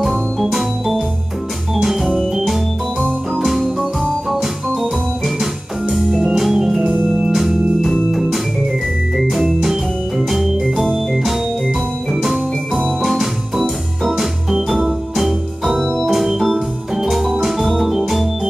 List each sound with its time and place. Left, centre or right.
0.4 s organ: centre
6.0 s music: centre
6.3 s organ: centre
8.1 s music: centre
9.1 s organ: centre
15.8 s organ: centre
16.1 s organ: centre